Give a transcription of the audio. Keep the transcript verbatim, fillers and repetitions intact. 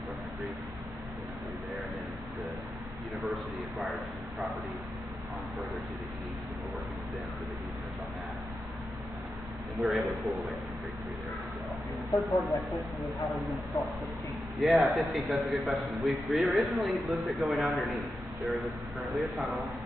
From the Creek, you know, through there, and then the university acquired some property on further to the east, and we're working with them for the easements on that. Um, And we were able to pull away from the Creek through there as well. The third part of that question was how are you gonna cross fifteen? Yeah, fifteenth, that's a good question. We, we originally looked at going underneath. There is a- currently a tunnel.